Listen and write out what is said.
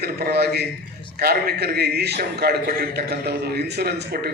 ಪರವಾಗಿ ಕಾರ್ಮಿಕರಿಗೆ ಈ ಶ್ರಮ್ ಕಾರ್ಡ್ ಕೊಟ್ಟಿರ್ತಕ್ಕಂಥದ್ದು, ಇನ್ಸೂರೆನ್ಸ್.